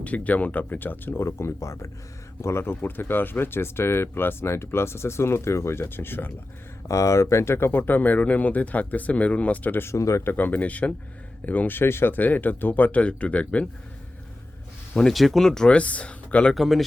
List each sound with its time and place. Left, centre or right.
0.0 s speech: left
1.2 s speech: left
2.4 s speech: left
6.8 s speech: left
9.9 s speech: left
10.2 s speech: left
14.9 s speech: centre
16.6 s speech: centre